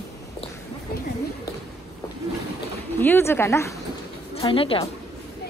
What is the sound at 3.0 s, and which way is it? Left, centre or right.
A woman's voice, centre.